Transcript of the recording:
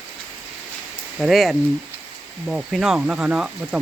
ก็ได้อัน บอกพี่น้องเนาะค่ะเนาะบ่ต้อง